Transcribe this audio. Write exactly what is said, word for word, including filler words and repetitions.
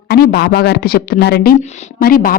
అని బాబాగారితో చెప్తున్నారండి. మరి బాబా.